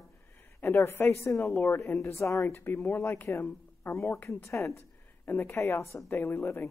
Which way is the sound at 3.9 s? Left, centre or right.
Left.